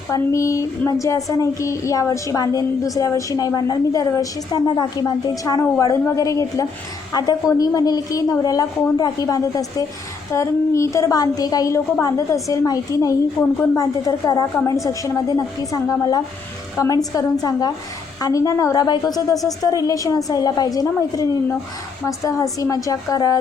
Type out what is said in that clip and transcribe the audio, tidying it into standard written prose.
पण मी म्हणजे असं नाही की यावर्षी बांधेन, दुसऱ्या वर्षी नाही बांधणार. मी दरवर्षीच त्यांना राखी बांधते. छान ओवाळून वगैरे घेतलं. आता कोणी म्हणेल की नवऱ्याला कोण राखी बांधत असते, तर मी तर बांधते. काही लोकं बांधत असेल, माहिती नाही कोण कोण बांधते, तर करा कमेंट सेक्शनमध्ये नक्की सांगा मला, कमेंट्स करून सांगा. आणि ना नवरा बायकोचं तसंच तर रिलेशन असायला पाहिजे ना मैत्रिणींनो. मस्त हसी मजाक करत.